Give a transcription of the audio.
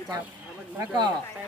เจ้า แล้วก็